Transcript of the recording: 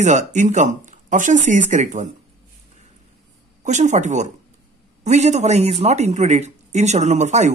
Is a income. Option C is correct one. Question 44. Which of the following is not included in schedule number 5?